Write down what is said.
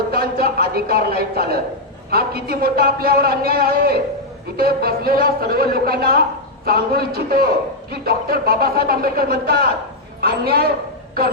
लोकांचा अधिकार नाही चालत. हा किती मोठा आपल्यावर अन्याय आहे. इथे बसलेल्या सर्व लोकांना सांगू इच्छितो की डॉक्टर बाबासाहेब आंबेडकर म्हणतात, अन्याय.